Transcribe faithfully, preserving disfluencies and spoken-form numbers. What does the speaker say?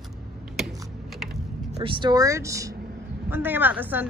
For storage. One thing about the sun